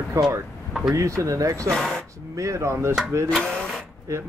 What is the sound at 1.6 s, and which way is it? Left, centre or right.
Speech, centre.